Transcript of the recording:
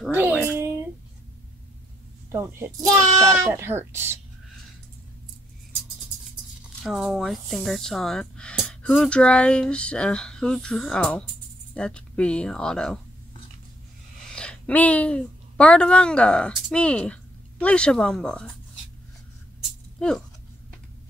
Right away. Don't hit me like that. That hurts. Oh, I think I saw it. Who drives? Oh, that's B, auto. Me, Bardavanga. Me, Lisa Bamba. Ooh.